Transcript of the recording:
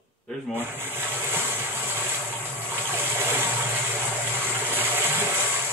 There's more.